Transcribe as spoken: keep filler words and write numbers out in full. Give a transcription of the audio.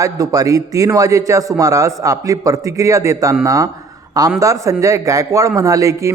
आज दुपारी तीन वाजेच्या सुमारास आपली प्रतिक्रिया देताना आमदार संजय गायकवाड म्हणाले की.